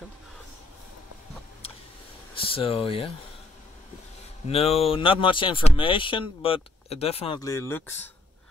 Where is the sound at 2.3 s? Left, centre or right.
Centre.